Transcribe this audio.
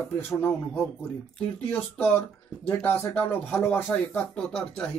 প্রেষণা অনুভব করি। তৃতীয় স্তর যেটা, সেটা হলো ভালোবাসা, একাত্মতার চাহিদা।